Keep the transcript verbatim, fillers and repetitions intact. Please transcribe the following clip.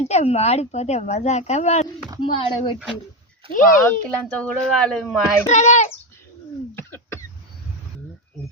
అంటే మాడిపోతే మజాక మాడగొట్టిర్రు. పావు కిలంత కూడా కాలేదు మా.